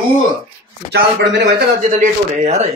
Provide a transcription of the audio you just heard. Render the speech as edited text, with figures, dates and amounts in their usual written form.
चाल पड़ मेरे भाई, तेरा तो लेट हो रहे हैं यार।